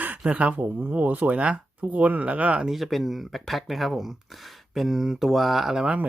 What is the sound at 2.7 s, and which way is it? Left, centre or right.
Speech, centre.